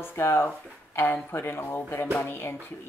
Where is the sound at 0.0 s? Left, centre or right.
Left.